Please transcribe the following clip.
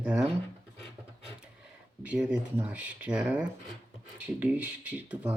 19, 32.